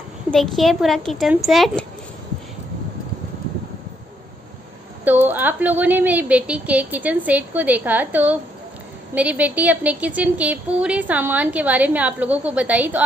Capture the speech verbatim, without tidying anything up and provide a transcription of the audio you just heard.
देखिए पूरा kitchen set. तो आप लोगों ने मेरी बेटी के किचन सेट को देखा, तो मेरी बेटी अपने किचन के पूरे सामान के बारे में आप लोगों को बताई। तो।